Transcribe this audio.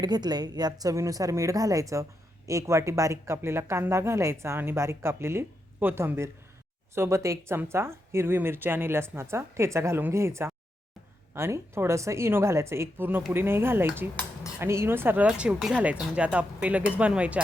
घेतलं आहे, यात चवीनुसार मीठ घालायचं, एक वाटी बारीक कापलेला कांदा घालायचा आणि बारीक कापलेली कोथिंबीर, सोबत एक चमचा हिरवी मिरची आणि लसणाचा ठेचा घालून घ्यायचा आणि थोडंसं इनो घालायचं. एक पूर्ण पुडी नाही घालायची आणि इनो सर्वात शेवटी घालायचं. म्हणजे आता अप्पे लगेच बनवायचे.